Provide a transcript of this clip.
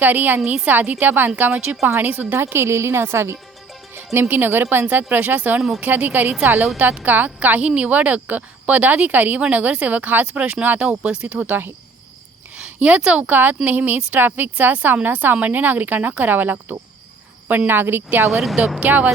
यांनी साधी त्या बांधकामाची पाहणीसुद्धा केलेली नसावी. नेमकी नगरपंचायत प्रशासन मुख्याधिकारी चालवतात का काही निवडक पदाधिकारी व नगरसेवक, हाच प्रश्न आता उपस्थित होत आहे. या चौकात नेहमीच ट्रॅफिकचा सामना सामान्य नागरिकांना करावा लागतो, पण नागरिक त्यावर दबक्या आवाजात.